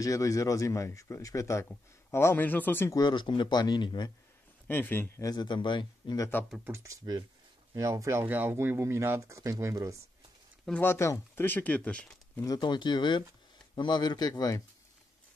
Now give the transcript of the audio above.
É 2,5€. Espetáculo. Ah lá, ao menos não são 5 euros como na Panini, não é? Enfim, essa também ainda está por perceber. Foi algum iluminado que de repente lembrou-se. Vamos lá então, 3 chaquetas. Vamos então aqui a ver. Vamos lá ver o que é que vem.